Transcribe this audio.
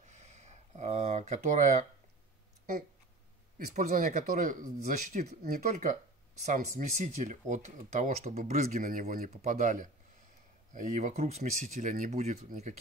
которая, ну, использование которой защитит не только сам смеситель от того, чтобы брызги на него не попадали, и вокруг смесителя не будет никаких.